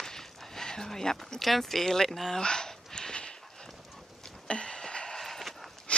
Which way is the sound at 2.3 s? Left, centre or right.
Left.